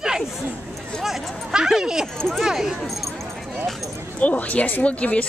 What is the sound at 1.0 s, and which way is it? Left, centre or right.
Chatter, centre.